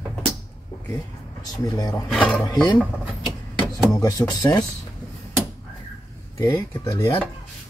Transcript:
Oke, bismillahirrahmanirrahim. Semoga sukses. Oke, kita lihat.